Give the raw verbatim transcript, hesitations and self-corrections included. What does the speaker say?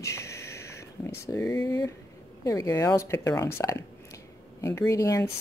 Let me see. There we go. I always pick the wrong side. Ingredients.